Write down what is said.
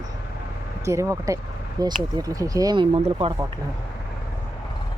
ఎరువు ఒకటే వేసేది, వీటికి ఏమి మందులు కూడా కొట్టలేదు.